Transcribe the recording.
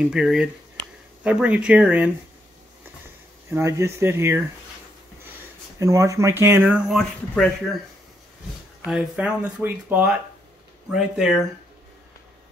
Period. I bring a chair in and I just sit here and watch my canner, watch the pressure. I have found the sweet spot right there.